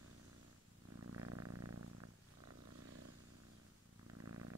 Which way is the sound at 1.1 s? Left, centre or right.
Right.